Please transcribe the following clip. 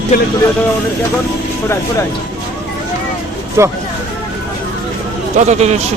চলে চলে যেতে হবে আমাদেরকে এখন। কোথায় কোথায়? চ চ চ চ।